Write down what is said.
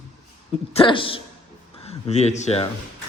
Też, wiecie.